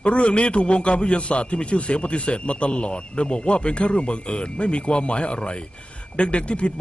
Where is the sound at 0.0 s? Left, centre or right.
Left.